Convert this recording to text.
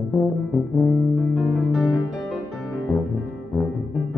(no speech)